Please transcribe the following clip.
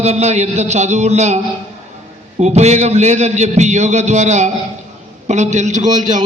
ఎంత చదువున్నా ఉపయోగం లేదని చెప్పి యోగా ద్వారా మనం తెలుసుకోవాల్సిన.